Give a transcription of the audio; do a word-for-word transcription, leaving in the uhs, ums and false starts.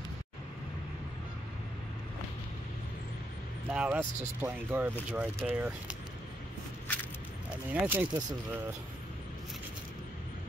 Now that's just plain garbage right there. I mean, I think this is a